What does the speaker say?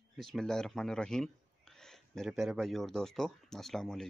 बिस्मिल्लाहिर्रहमानिर्रहीम। मेरे प्यारे भाइयों और दोस्तों, अस्सलाम वालेकुम।